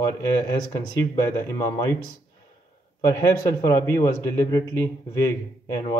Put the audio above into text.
or as conceived by the Imamites. Perhaps Al-Farabi was deliberately vague and